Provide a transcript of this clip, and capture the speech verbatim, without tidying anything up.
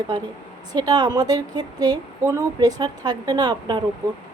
পারে, সেটা আমাদের ক্ষেত্রে কোনো প্রেশার থাকবে না আপনার ওপর।